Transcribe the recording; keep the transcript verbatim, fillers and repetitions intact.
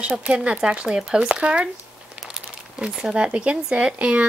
Special pin that's actually a postcard. And so that begins it. And